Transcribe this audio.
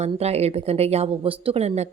ಮಂತ್ರ ಹೇಳ್ಬೇಕಂದ್ರೆ ಯಾವ ವಸ್ತುಗಳನ್ನು.